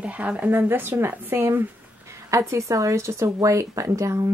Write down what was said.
To have. And then this from that same Etsy seller is just a white button-down.